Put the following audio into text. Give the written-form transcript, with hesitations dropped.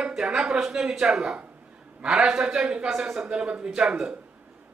त्यांना प्रश्न विचारला, महाराष्ट्राच्या विकासासंदर्भात विचारलं.